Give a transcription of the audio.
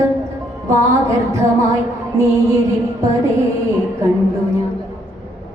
വാഗർദ്ധമായി നീയിരിപ്പതേ കണ്ടു ഞാൻ.